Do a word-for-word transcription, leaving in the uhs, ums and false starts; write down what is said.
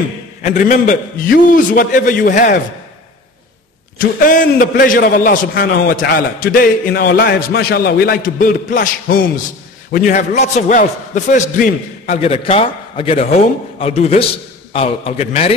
And remember, use whatever you have to earn the pleasure of Allah subhanahu wa ta'ala. Today in our lives, mashallah, we like to build plush homes. When you have lots of wealth, the first dream, I'll get a car, I'll get a home, I'll do this, I'll, I'll get married.